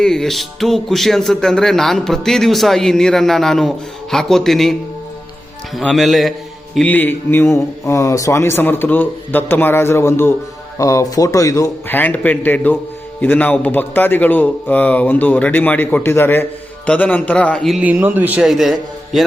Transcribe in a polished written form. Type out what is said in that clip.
ಎಷ್ಟು ಖುಷಿ ಅನಿಸುತ್ತೆ ಅಂದರೆ, ನಾನು ಪ್ರತಿ ದಿವಸ ಈ ನೀರನ್ನು ನಾನು ಹಾಕೋತೀನಿ. ಆಮೇಲೆ ಇಲ್ಲಿ ನೀವು ಸ್ವಾಮಿ ಸಮರ್ಥರು ದತ್ತ ಮಹಾರಾಜರ ಒಂದು ಫೋಟೋ ಇದು, ಹ್ಯಾಂಡ್ ಪೇಂಟೆಡ್ಡು. ಇದನ್ನು ಒಬ್ಬ ಭಕ್ತಾದಿಗಳು ಒಂದು ರೆಡಿ ಮಾಡಿ ಕೊಟ್ಟಿದ್ದಾರೆ. ತದನಂತರ ಇಲ್ಲಿ ಇನ್ನೊಂದು ವಿಷಯ ಇದೆ.